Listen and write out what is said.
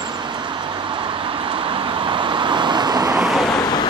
(no speech)